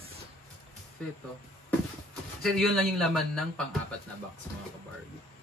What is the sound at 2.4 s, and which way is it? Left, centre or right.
Speech, centre.